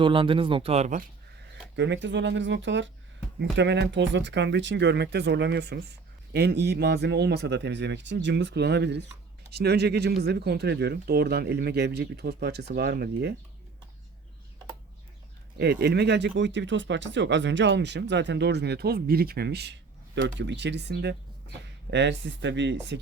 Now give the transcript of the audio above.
Zorlandığınız noktalar var. Görmekte zorlandığınız noktalar muhtemelen tozla tıkandığı için görmekte zorlanıyorsunuz. En iyi malzeme olmasa da temizlemek için cımbız kullanabiliriz. Şimdi öncelikle cımbızla bir kontrol ediyorum. Doğrudan elime gelebilecek bir toz parçası var mı diye. Evet, elime gelecek boyutta bir toz parçası yok. Az önce almışım. Zaten doğru düzgün de toz birikmemiş 4 yıl içerisinde. Eğer siz tabii